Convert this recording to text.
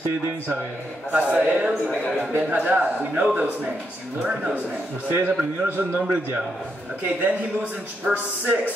Ustedes deben saber. Hazael, Ben Hadad. We know those names. You learn those names. Ustedes aprendieron esos nombres ya. Okay, then he moves in verse 6.